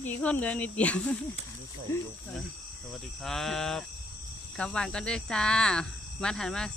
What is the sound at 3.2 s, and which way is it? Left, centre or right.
Speech, centre.